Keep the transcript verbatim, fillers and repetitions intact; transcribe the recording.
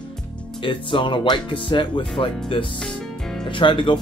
It's on a white cassette with like this, I tried to go